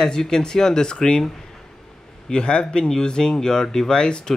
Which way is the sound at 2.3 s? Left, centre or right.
Left.